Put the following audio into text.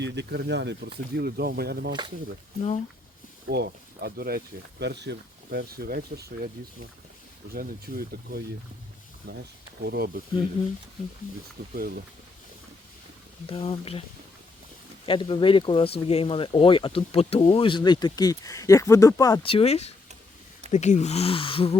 Лікарняний, просиділи вдома, я не мав сили. Ну. О, а до речі, перший вечір, що я дійсно вже не чую такої, знаєш, хвороби в тілі. Відступило. Добре. Я тебе вилікувала своєю мале. Ой, а тут потужний такий, як водопад, чуєш? Такий.